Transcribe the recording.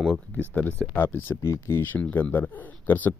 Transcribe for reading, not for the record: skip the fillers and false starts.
कि किस तरह से आप इस एप्लीकेशन के अंदर कर सकते।